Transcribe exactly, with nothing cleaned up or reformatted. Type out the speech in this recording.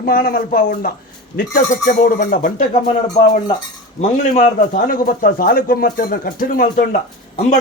ನಿರ್ಮಾಣ ಮಲ್ಪಾವಂಡ ನಿತ್ಯ ಸತ್ಯ ಬೋಡು ಬಂಡ ಬಂಟೆ ಕಮ್ಮ ನಡಪಾವಂಡ ಮಂಗ್ಳಿ ಮಾರ್ದ ಸಾನಗು ಬತ್ತ ಸಾಲು ಕೊಮ್ಮತ್ತೆರ್ನ ಕಟ್ಟಿನ ಮಲ್ತೊಂಡ ಅಂಬ.